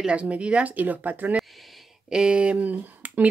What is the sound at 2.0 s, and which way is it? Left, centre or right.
Speech, centre.